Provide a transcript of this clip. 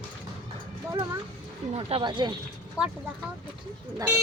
বলো মা। 9টা বাজে। কটা দেখাও দেখি। দাঁড়াও।